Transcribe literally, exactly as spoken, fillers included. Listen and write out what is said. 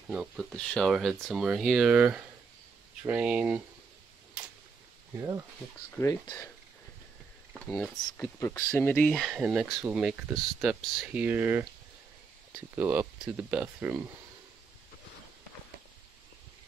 And I'll put the shower head somewhere here. Drain. Yeah, looks great. And that's good proximity. And next we'll make the steps here to go up to the bathroom.